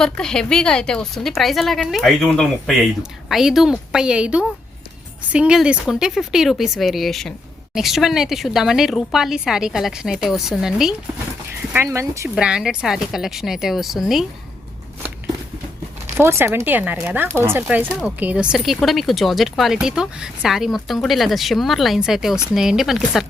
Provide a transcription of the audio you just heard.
Work హెవీగా అయితే వస్తుంది. ప్రైస్ ఎలాగండి? 535. 535. సింగిల్ తీసుకుంటే 50 rupees variation. Next one అయితే చూద్దామండి. రూపాలి శారీ కలెక్షన్ అయితే వస్తుందండి. అండ్ మంచి బ్రాండెడ్ శారీ కలెక్షన్ అయితే వస్తుంది. 470 అన్నారు కదా wholesale price. Okay, ఇది వచ్చరికి కూడా మీకు జార్జెట్ క్వాలిటీతో శారీ మొత్తం కూడా ఇలాగ షిమ్మర్ లైన్స్ అయితే వస్తున్నాయండి మనకి.